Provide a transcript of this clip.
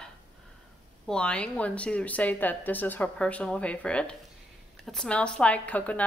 lying when she said that this is her personal favorite. It smells like coconut.